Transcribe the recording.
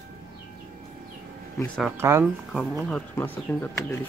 Misalkan kamu harus masukin data dari.